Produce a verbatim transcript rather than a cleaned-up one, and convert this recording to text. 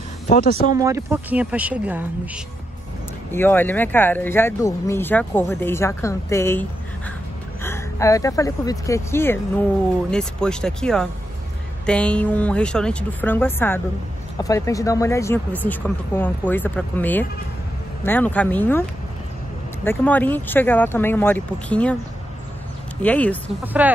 Falta só uma hora e pouquinho pra chegarmos. E olha, minha cara, já dormi, já acordei, já cantei. Aí eu até falei com o Vitor que aqui, no, nesse posto aqui, ó, tem um restaurante do frango assado. Eu falei pra gente dar uma olhadinha, pra ver se a gente compra alguma coisa pra comer, né, no caminho. Daqui uma horinha a gente chega lá também, uma hora e pouquinho. E é isso. Fred.